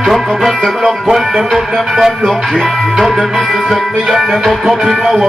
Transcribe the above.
Don't go press them luck when them know them bad lucky. Now them disrespect me and them buck up in our.